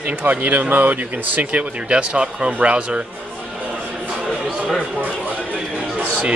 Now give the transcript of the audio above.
Incognito mode. You can sync it with your desktop Chrome browser. Let's see.